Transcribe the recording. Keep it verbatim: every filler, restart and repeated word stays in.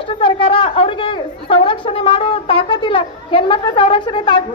ಸರ್ಕಾರ ಅವರಿಗೆ ಸಂರಕ್ಷಣೆ ಮಾಡೋ ತಾಕತ್ತಿಲ್ಲ, ಹೆಣ್ಮಕ್ಳ ಸಂರಕ್ಷಣೆ.